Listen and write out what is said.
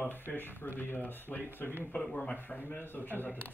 Fish for the slate. So if you can put it where my frame is, which is at the